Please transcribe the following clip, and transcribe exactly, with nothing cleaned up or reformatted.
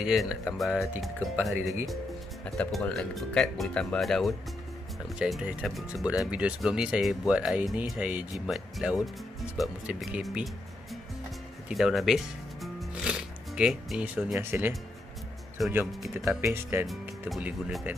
Je nak tambah tiga ke empat hari lagi. Ataupun kalau nak lagi pekat boleh tambah daun. Macam yang saya sebut, sebut dalam video sebelum ni, saya buat air ni saya jimat daun sebab musim P K P nanti daun habis. Okey, ni so ni hasilnya. So jom kita tapis dan kita boleh gunakan.